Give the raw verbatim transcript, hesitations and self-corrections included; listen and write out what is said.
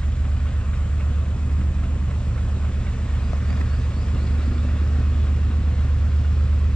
(no speech)